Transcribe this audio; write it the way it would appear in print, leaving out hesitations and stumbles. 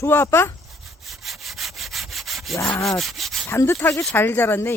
좋아, 아빠? 야, 반듯하게 잘 자랐네.